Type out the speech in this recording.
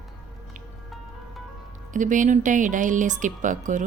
ಇದು ಬೇನುಂಟ ಇಡ ಇಲ್ಲಿ ಸ್ಕಿಪ್ ಹಾಕೋರು.